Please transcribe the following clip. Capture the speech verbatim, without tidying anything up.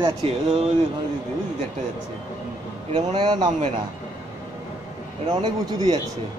যাচ্ছে, ওই একটা যাচ্ছে, এটা মনে হয় নামবে না, এটা অনেক উঁচু দিয়ে যাচ্ছে।